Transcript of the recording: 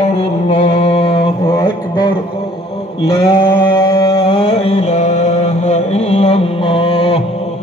الله أكبر، لا إله إلا الله.